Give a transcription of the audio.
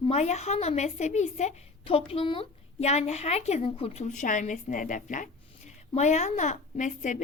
Mahayana mezhebi ise toplumun, yani herkesin kurtuluşa ermesini hedefler. Mahayana mezhebi.